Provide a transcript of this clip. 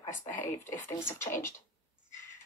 Press behaved, if things have changed?